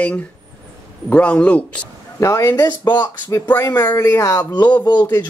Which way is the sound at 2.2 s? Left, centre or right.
Left.